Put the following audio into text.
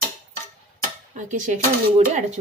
ആക്കിയ ശേഷം ഒന്നും കൂടി അടച്ചു.